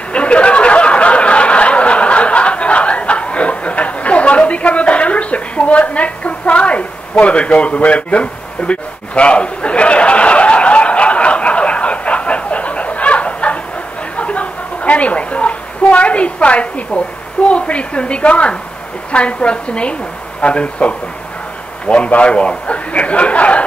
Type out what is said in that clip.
Well, what'll become of the membership? Who will it next comprise? Well, if it goes the way of them, it'll be entirely. Anyway, who are these five people? Who will pretty soon be gone? It's time for us to name them. And insult them, one by one.